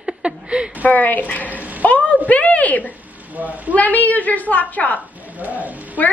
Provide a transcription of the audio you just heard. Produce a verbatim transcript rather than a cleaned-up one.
All right. Oh, babe! What? Let me use your slap chop. Yeah, go ahead. Where